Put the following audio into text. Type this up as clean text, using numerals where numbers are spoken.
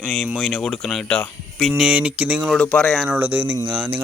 ഈ മൊയിനെ കൊടുക്കണം കേട്ടോ. പിന്നെ എനിക്ക് നിങ്ങളോട് പറയാനുള്ളത്, നിങ്ങൾ.